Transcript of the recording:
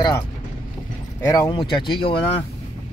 Era un muchachillo, ¿verdad?